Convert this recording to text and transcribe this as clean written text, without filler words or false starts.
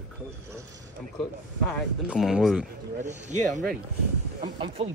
Cooked, bro. I'm cooked. All right. Come on, word. You ready? Yeah, I'm ready. I'm fully.